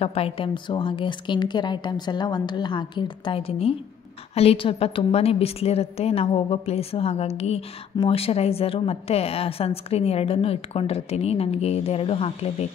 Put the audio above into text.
Items ಹಾಗೆ skin care items ಎಲ್ಲ ಒಂದರಲ್ಲಿ ಹಾಕಿ ಇಡ್ತಾಯಿದ್ದೀನಿ. ಅಲ್ಲಿ ಸ್ವಲ್ಪ ತುಂಬಾ ಬಿಸಿಲಿರುತ್ತೆ ನಾವು ಹೋಗೋ ಪ್ಲೇಸು, ಹಾಗಾಗಿ ಮಾಯ್ಶ್ಚರೈಸರು ಮತ್ತು ಸನ್ಸ್ಕ್ರೀನ್ ಎರಡನ್ನೂ ಇಟ್ಕೊಂಡಿರ್ತೀನಿ. ನನಗೆ ಇದೆರಡು ಹಾಕಲೇಬೇಕು.